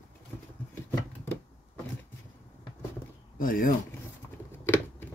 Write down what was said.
Bloody hell.